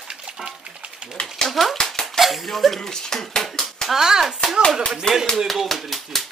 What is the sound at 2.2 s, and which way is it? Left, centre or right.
Speech, centre.